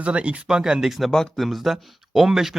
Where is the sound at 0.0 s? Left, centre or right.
Right.